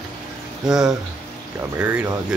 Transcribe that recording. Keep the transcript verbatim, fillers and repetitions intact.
Uh, got married, all that good.